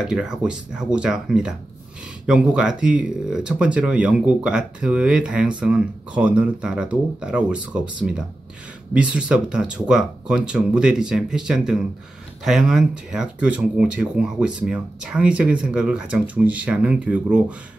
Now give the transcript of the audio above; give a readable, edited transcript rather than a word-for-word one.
이야기를 하고자 합니다. 영국 아트, 첫 번째로 영국 아트의 다양성은 그 어느 나라도 따라올 수가 없습니다. 미술사부터 조각, 건축, 무대 디자인, 패션 등 다양한 대학교 전공을 제공하고 있으며 창의적인 생각을 가장 중시하는 교육으로